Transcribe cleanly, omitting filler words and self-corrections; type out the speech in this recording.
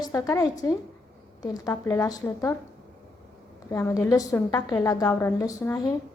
करायचे तेल तापलेलं असलं तर. यामध्ये लसूण टाकलेला गावरान लसूण आहे.